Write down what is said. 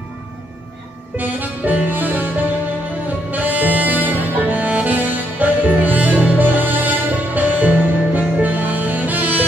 (no speech)